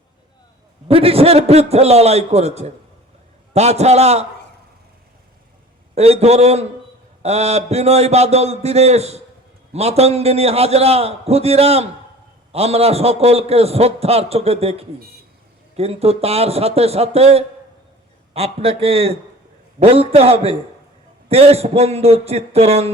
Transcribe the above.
ব্রিটিশের বিরুদ্ধে লড়াই করেছেন। তাছাড়া এই ধরুন বিনয় বাদল দীনেশ, মাতঙ্গিনী হাজরা, ক্ষুদিরাম, আমরা সকলকে শ্রদ্ধার চোখে দেখি, কিন্তু তার সাথে সাথে আপনাকে বলতে হবে দেশবন্ধু চিত্তরঞ্জন।